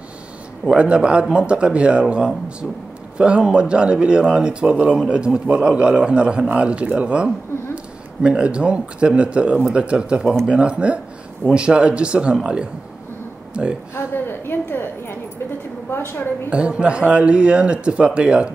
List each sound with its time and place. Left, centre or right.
0.7 s speech: centre
13.5 s speech: centre
13.9 s a woman's voice: left
16.4 s speech: centre